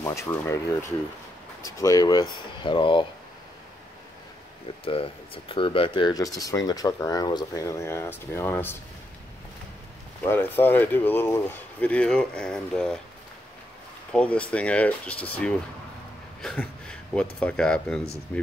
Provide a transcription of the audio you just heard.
Much room out here to play with at all. It's a curb back there. Just to swing the truck around was a pain in the ass, to be honest. But I thought I'd do a little video and pull this thing out just to see what the fuck happens. Maybe.